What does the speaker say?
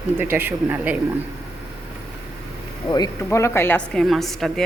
দুইটা শুকনা লেমন। ও একটু বলো কাইলে আজকে মাছটা দিয়ে।